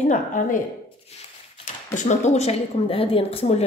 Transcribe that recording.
هنا راني باش ما نطولش عليكم هذه نقسموا.